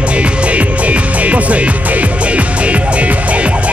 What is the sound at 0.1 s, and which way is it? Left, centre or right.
Music, right.